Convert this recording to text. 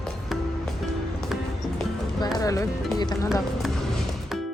बाहेर आलोय, येताना दाखव.